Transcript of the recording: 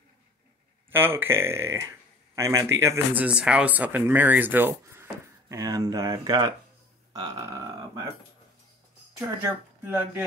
Okay, I'm at the Evans' house up in Marysville, and I've got my charger plugged in.